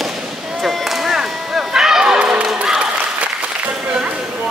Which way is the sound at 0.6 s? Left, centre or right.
Centre.